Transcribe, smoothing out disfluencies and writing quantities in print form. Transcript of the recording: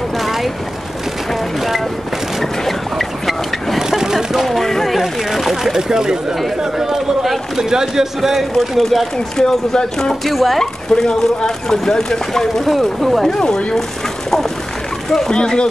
Guy. And thank you. Hey, Kelly, A little act for the judge yesterday, working those acting skills, is that true? Do what? Putting on a little act for the judge yesterday? Who was? You, were you using those